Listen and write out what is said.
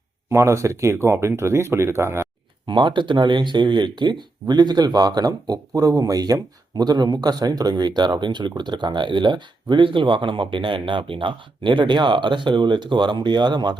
மாணவர் சேர்க்கை இருக்கும் அப்படின்றதையும் சொல்லியிருக்காங்க. மாற்றுத்திறனாளிகளின் சேவைகளுக்கு விழுதுகள் வாகனம் ஒப்புரவு மையம் முதல்வர் மு.க. ஸ்டாலின் தொடங்கி வைத்தார் அப்படின்னு சொல்லி கொடுத்துருக்காங்க. இதில் விழுதுகள் வாகனம் அப்படின்னா என்ன அப்படின்னா, நேரடியாக அரசு அலுவலகத்துக்கு வர முடியாத.